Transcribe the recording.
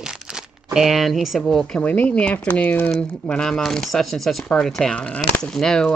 And he said, well, can we meet in the afternoon when I'm on such and such part of town? And I said, no,